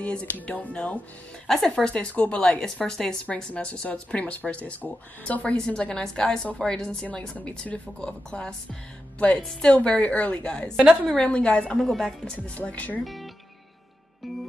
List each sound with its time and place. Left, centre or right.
0.0 s speech: centre
1.5 s speech: centre
9.4 s speech: centre
9.7 s speech: centre
11.8 s speech: centre
12.4 s speech: left
13.0 s music: centre